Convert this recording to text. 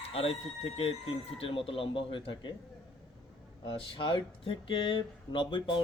2.5 fit থেকে 3 ফিটের মতো লম্বা হয়ে থাকে। 60 থেকে 90 পাউন্ড।